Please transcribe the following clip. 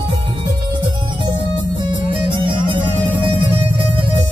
(no speech)